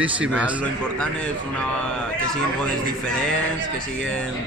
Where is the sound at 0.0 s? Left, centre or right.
Centre.